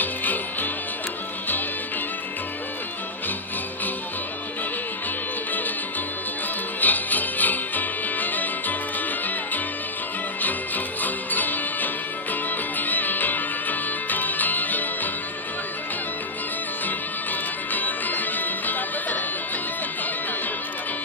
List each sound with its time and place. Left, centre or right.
0.0 s music: left
6.8 s music: left
10.4 s music: left
16.8 s music: left